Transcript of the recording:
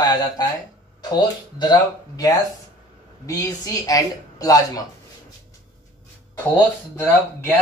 पाया जाता है? ठोस, द्रव, gas, BEC and plasma. ठोस, द्रव, गैस।